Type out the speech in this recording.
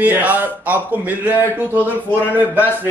आपको मिल रहा है 2400 में बेस्ट।